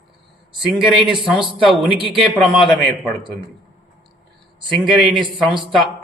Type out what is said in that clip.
సింగరేణి సంస్థ ఉనికికే ప్రమాదం ఏర్పడుతుంది. సింగరేణి సంస్థ.